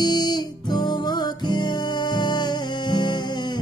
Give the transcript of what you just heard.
তোমাকে।